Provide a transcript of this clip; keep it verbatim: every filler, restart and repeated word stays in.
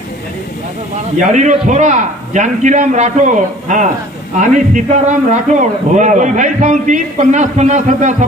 याडीरो छोरा जानकीराम राठोड हा आणि सीताराम राठोड वा, वा. दोन भाई सावंती पन्नास पन्नास रुपया.